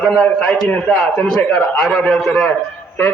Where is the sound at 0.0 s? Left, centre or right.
Centre.